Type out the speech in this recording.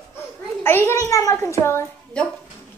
Are you getting that my controller? Nope.